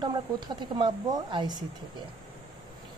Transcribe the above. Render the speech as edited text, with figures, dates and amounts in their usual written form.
আমরা কোথা থেকে মাপবো? আইসি থেকে।